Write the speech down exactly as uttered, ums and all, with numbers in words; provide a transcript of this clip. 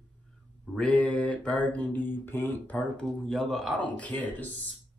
Red, burgundy, pink, purple, yellow. I don't care. Just